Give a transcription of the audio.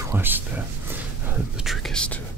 Twice there. The trick is to